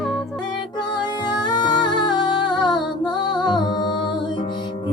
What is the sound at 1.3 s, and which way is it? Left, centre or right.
Music, centre.